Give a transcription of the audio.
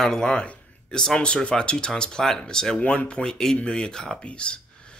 Down the line. It's almost certified 2 times platinum. It's at 1.8 million copies.